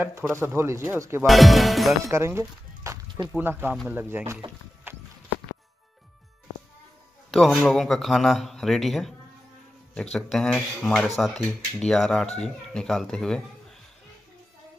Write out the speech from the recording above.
थोड़ा सा धो लीजिए, उसके बाद लंच करेंगे, फिर पुनः काम में लग जाएंगे। तो हम लोगों का खाना रेडी है, देख सकते हैं हमारे साथी DR8 जी निकालते हुए।